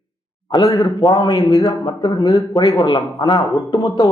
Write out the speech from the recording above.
அல்லது இவர் பொறாமையின் மீது மற்றவர் மீது குறை கூறலாம். ஆனால் ஒட்டுமொத்த